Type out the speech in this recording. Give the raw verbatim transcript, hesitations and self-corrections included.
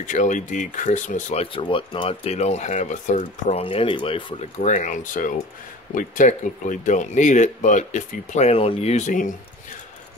L E D Christmas lights or whatnot, they don't have a third prong anyway for the ground, so we technically don't need it. But if you plan on using